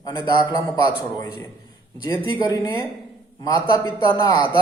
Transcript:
અને દાખલામાં પાછળ હોય છે, જેથી કરીને માતા પિતાના આધાર.